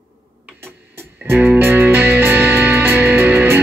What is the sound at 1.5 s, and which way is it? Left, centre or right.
Music, right.